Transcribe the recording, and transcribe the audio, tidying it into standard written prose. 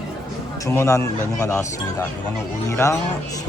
주문한 메뉴가 나왔습니다. 이거는 우니랑.